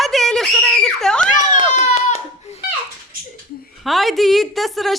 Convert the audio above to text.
Hadi Elif, sıra Elif'te. Aa! Haydi Yiğit'te sıra.